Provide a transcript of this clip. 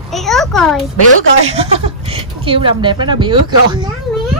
Bị ướt rồi. Bị ướt rồi. Kêu đầm đẹp đó nó bị ướt rồi.